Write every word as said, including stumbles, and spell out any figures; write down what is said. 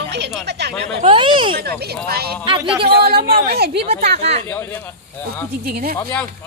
ไม่เห็นพี่ประจักษ์นะ เฮ้ย หน่อยไม่เห็นไฟ อัดวิดีโอแล้วมองไม่เห็นพี่ประจักษ์อ่ะ เดี๋ยวเดี๋ยว โอ้ยจริงๆนะเนี่ย พร้อมยัง